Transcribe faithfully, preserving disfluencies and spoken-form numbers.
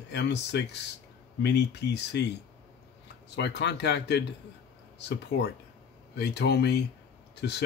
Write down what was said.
M six mini P C. So I contacted support. They told me to send